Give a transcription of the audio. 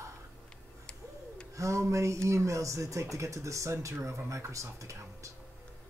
How many emails did it take to get to the center of a Microsoft account?